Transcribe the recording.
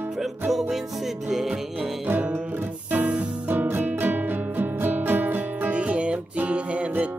From coincidence. The empty-handed.